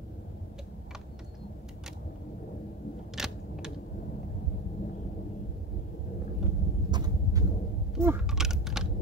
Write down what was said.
Whew.